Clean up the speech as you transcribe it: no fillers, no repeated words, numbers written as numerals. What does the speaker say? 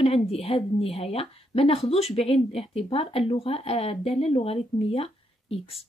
عندي هذه النهاية ما ناخذوش بعين الاعتبار الدالة اللوغاريتمية x.